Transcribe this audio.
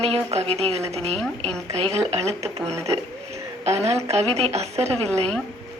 எத்தனையோ கவிதை எழுதினேன், என் கைகள் அலுத்து போனது. ஆனால் கவிதை அசரவில்லை.